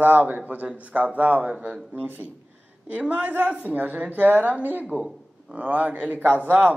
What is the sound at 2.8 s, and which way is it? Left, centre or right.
A man's voice, right.